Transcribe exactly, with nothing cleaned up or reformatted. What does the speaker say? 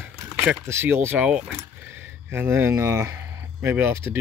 Check the seals out, and then uh, maybe I'll have to do